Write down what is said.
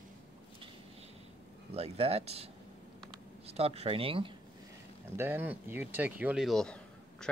Like that. Start training, and then you take your little